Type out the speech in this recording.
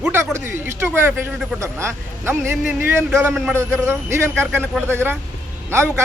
ಊಟ ಕೊಡ್ತೀವಿ. ಇಷ್ಟು ಫೆಸಿಲಿಟಿ ಕೊಟ್ಟರ್ನ ನೀವೇನು ಡೆವಲಪ್ಮೆಂಟ್ ಮಾಡ್ತಾ ಇರೋದು? ನೀವೇನು ಕಾರ್ಖಾನೆ ಕೊಡ್ತಾ ಇದ್ದೀರಾ? ನಾವು.